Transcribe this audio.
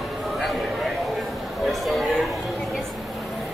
That way, right?